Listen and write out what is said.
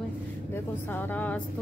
देखो सारा आज तो।